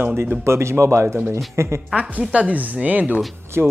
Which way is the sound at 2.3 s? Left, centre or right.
Right.